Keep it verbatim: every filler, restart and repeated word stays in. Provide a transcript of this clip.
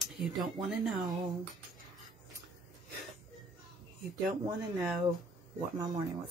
You don't want to know. You don't want to know what my morning was.